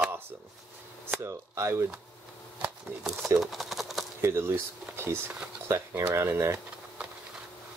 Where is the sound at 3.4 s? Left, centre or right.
Centre.